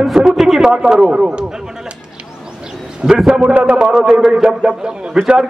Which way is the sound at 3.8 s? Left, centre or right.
Centre.